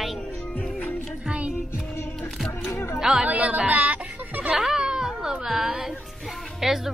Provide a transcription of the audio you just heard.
Hi. Oh, I'm low bat. Low bat. Here's the